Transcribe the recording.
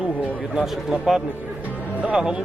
Другого від наших нападників. Да, голу.